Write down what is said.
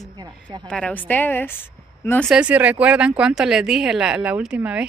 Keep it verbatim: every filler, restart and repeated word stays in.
Gracias para ustedes. No sé si recuerdan cuánto les dije la, la última vez.